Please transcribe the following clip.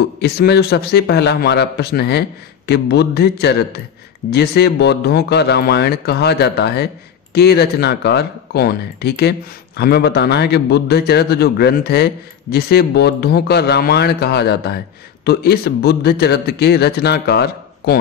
तो इसमें जो सबसे पहला हमारा प्रश्न है कि बुद्ध चरित, जिसे बौद्धों का रामायण कहा जाता है, के रचनाकार कौन है। ठीक है, हमें बताना है कि बुद्ध चरित जो ग्रंथ है जिसे बौद्धों का रामायण कहा जाता है, तो इस बुद्ध चरित के रचनाकार कौन।